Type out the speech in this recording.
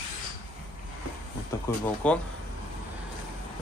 Вот такой балкон.